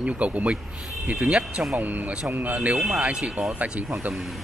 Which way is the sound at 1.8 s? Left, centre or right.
Right.